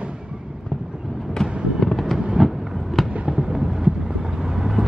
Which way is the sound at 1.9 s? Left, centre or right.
Centre.